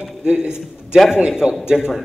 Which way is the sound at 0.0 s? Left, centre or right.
Centre.